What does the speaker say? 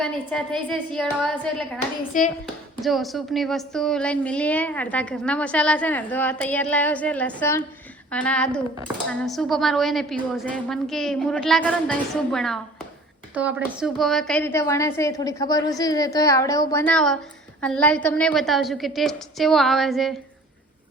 ઈચ્છા થઈ છે, શિયાળો આવે છે એટલે ઘણા દિવસે જો સૂપની વસ્તુ લઈને મિલી હે. અડધા ઘરના મસાલા છે ને અડધો આ તૈયાર લાવ્યો છે, લસણ અને આદુ. અને સૂપ અમારો એને પીવો છે. મન કે હું રોટલા કરો ને તમે સૂપ બનાવો. તો આપણે સૂપ હવે કઈ રીતે બને છે એ થોડી ખબર ઓછી છે, તો આવડે એવું બનાવો અને લાઈવ તમને બતાવશું કે ટેસ્ટ કેવો આવે છે.